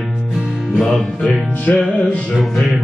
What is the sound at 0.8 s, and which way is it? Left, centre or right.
Music, left.